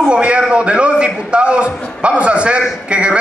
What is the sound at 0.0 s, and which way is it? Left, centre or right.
A man's voice, right.